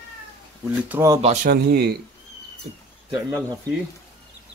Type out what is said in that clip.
والتراب عشان هي تعملها فيه.